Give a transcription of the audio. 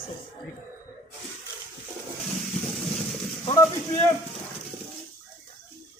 Para BPF.